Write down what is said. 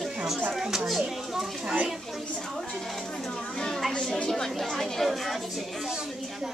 Count up the money, okay?